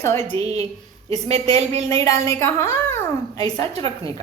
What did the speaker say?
जी, इसमें तेल बिल नहीं डालने का, हाँ, ऐसाच रखने का.